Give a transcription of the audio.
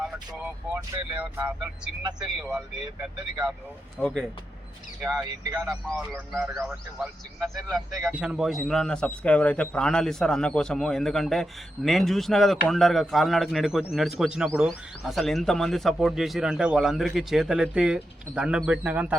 వాళ్ళకు phone pay లేవు నా అసలు చిన్న సెల్ వాళ్ళది, పెద్దది కాదు. ఓకే. ఇక ఇంటికాడ అమ్మ వాళ్ళు ఉన్నారు కాబట్టి వాళ్ళు చిన్న సెల్ అంతే కదా. కిషన్ బాయ్స్ ఇమ్రాన్ అన్న సబ్స్క్రైబర్ అయితే ప్రాణాలు ఇస్తారు అన్న కోసము. ఎందుకంటే నేను చూసినా కదా కొండరుగా కాలినడక నడుచుకొచ్చినప్పుడు అసలు ఎంతమంది సపోర్ట్ చేసిరంటే వాళ్ళందరికీ చేతులెత్తి దండం పెట్టినా కానీ.